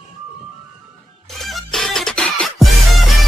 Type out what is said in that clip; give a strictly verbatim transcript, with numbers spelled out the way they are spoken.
(no speech)